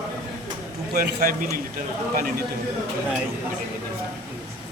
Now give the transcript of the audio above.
2.5 millilitre পানি নিতে হবে। হ্যাঁ।